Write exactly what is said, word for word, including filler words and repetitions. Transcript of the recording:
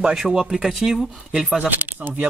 Baixou o aplicativo, ele faz a conexão via